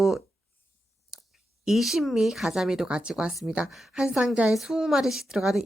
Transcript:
20미 가자미도 가지고 왔습니다. 한 상자에 20마리씩 들어가는.